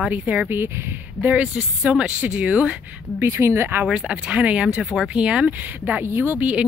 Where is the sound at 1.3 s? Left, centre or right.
Centre.